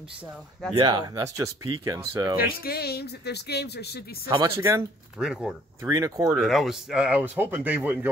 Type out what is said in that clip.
So that's cool. Yeah, that's just peaking. So if there's games, there should be systems. How much again? 3 1/4. 3 1/4. And I was hoping Dave wouldn't go.